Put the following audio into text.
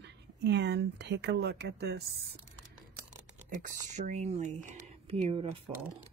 And take a look at this extremely beautiful.